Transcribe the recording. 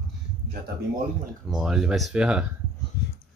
Já tá bem molinho lá em casa. Uma hora ele vai se ferrar.